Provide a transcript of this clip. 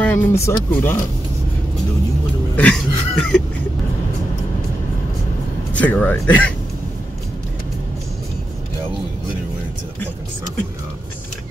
Around in the circle, dog. Dude, you went around the circle. Take it right. Yeah, we literally went into the fucking circle, y'all.